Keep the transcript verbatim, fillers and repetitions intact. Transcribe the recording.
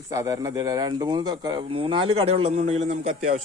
സാധാരണ ഇത് രണ്ട് മൂന്ന് ത- മൂന്നാല് കടയുള്ളെന്നുണ്ടെങ്കിൽ നമുക്ക് അത്യാവശ്യം.